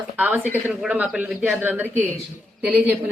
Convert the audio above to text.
ఆవశ్యకతను కూడా మా పిల్లల విద్యార్థులందరికీ తెలియజెప్పిన.